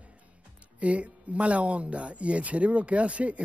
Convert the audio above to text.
Mala onda. Y el cerebro que hace es